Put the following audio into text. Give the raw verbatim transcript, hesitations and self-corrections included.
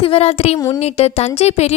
சிவராத்திரி முன்னிட்டு தஞ்சை பெரிய.